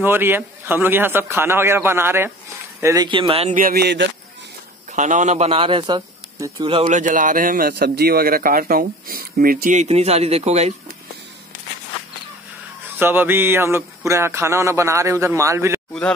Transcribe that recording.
हो रही है। हम लोग यहाँ सब खाना वगैरह बना रहे हैं। ये देखिए मैन भी अभी इधर खाना वाना बना रहे हैं, सब चूल्हा वूल्हा जला रहे हैं। मैं सब्जी वगैरह काट रहा हूँ, मिर्ची है इतनी सारी, देखो गाइस। सब अभी हम लोग पूरा यहाँ खाना वाना बना रहे हैं। उधर माल भी उधर।